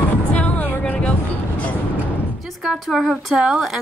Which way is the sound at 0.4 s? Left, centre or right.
Left.